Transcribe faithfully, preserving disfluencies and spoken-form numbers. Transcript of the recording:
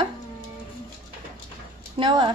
Noah.